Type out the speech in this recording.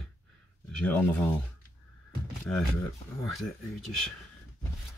Dat is een heel ander verhaal. Even wachten, eventjes.